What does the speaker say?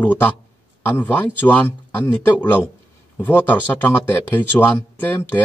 Lut a, an vai chuan an ni teuh lo. Voters atanga teh phei chuan tlem te.